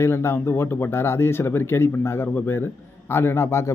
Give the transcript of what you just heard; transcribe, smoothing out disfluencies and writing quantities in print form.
சைலண்டாக வந்து ஓட்டு போட்டார். அதையே சில பேர் கேலி பண்ணாங்க. ரொம்ப பேர் ஆள் என்ன பார்க்க.